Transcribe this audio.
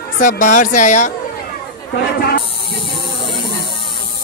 सब बाहर से आया।